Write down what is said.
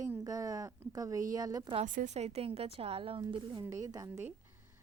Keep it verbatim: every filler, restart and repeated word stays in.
ఇంకా ఇంకా వెయ్యాలి. ప్రాసెస్ అయితే ఇంకా చాలా ఉందిలేండి దాన్ని.